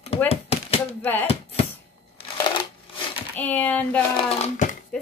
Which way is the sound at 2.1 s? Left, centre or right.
Centre.